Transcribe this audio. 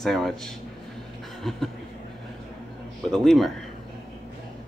Sandwich with a lemur.